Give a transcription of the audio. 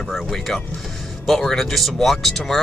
I wake up. But we're going to do some walks tomorrow.